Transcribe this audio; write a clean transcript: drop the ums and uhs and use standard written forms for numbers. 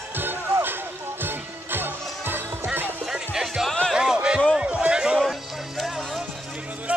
Turn it, turn it. There you go. There you go, man.